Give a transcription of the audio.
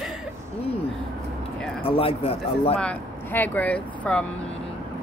Yeah. I like that. This is my hair growth from.